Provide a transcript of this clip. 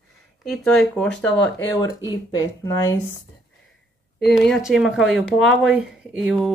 I to je koštalo 1,15 €. Vidim, inače ima kao i u plavoj i u